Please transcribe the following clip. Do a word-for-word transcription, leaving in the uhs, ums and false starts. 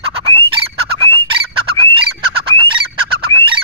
(no speech)